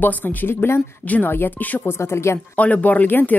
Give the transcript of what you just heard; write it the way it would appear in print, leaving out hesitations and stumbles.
Bosqinchilik bilan jinoyat ishi qo'zg'atilgan. Olib borilgan.